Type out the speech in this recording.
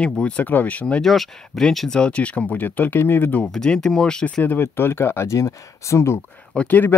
Будет сокровище. Найдешь, бренчить золотишком будет. Только имей в виду, в день ты можешь исследовать только один сундук. Окей, ребят.